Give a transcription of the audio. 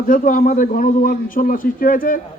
যেহেতু আমাদের গণজোয়ার ইনশাল্লাহ সৃষ্টি হয়েছে।